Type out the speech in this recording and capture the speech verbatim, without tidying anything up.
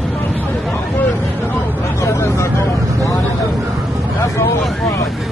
That's the only problem.